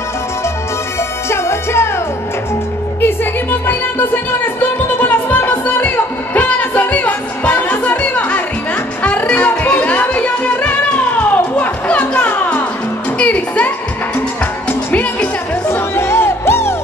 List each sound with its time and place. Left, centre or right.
1.3 s music: left
3.6 s music: left
15.7 s music: left